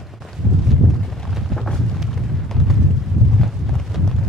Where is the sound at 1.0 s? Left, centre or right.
Centre.